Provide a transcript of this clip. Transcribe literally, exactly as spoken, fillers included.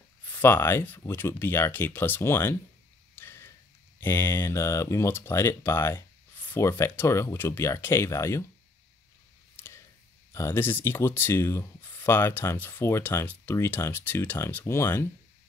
five, which would be our k plus one, and uh, we multiplied it by four factorial, which will be our k value. Uh, this is equal to five times four times three times two times one.